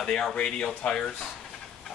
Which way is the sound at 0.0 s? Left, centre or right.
Left.